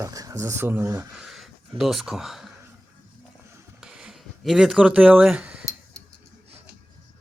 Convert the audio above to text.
Так, засунули доску. І відкрутили.